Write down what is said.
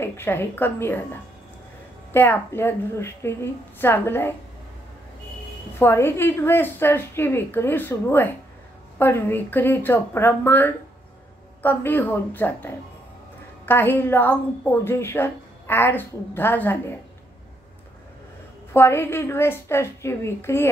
पेक्षाही कमी आला. ते आपल्या दृष्टीने चांगलं आहे. फॉरेन इन्व्हेस्टर्सची विक्री सुरू आहे, पण विक्रीचं प्रमाण कमी होत जात आहे. काही लाँग पोझिशन ॲडसुद्धा झाले आहेत. फॉरेन इन्व्हेस्टर्सची विक्री.